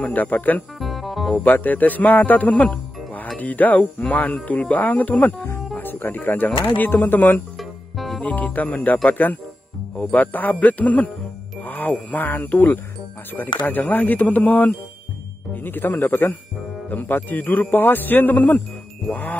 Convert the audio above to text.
Mendapatkan obat tetes mata teman-teman. Wadidaw, mantul banget teman-teman. Masukkan di keranjang lagi teman-teman. Ini kita mendapatkan obat tablet teman-teman. Wow, mantul. Masukkan di keranjang lagi teman-teman. Ini kita mendapatkan tempat tidur pasien teman-teman. Wow.